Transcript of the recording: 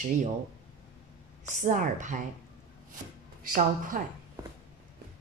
石油，四二拍，稍快。